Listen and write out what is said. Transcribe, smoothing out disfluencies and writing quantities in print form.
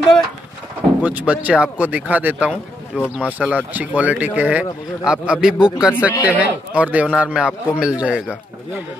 कुछ बच्चे आपको दिखा देता हूँ जो माशाल्लाह अच्छी क्वालिटी के हैं। आप अभी बुक कर सकते हैं और देवनार में आपको मिल जाएगा।